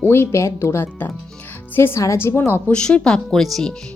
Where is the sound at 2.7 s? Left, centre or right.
Centre.